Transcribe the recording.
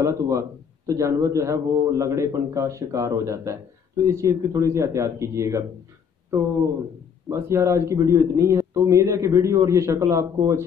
गलत हुआ तो जानवर जो है वो लंगड़ेपन का शिकार हो जाता है। तो इस चीज़ की थोड़ी सी एहतियात कीजिएगा। तो बस यार आज की वीडियो इतनी है। तो उम्मीद है कि वीडियो और ये शक्ल आपको अच्छी।